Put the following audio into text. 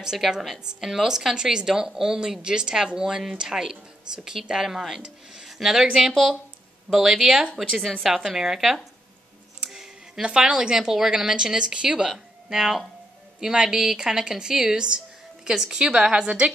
Of governments. And most countries don't only just have one type, so keep that in mind. Another example, Bolivia, which is in South America. And the final example we're going to mention is Cuba. Now, you might be kind of confused because Cuba has a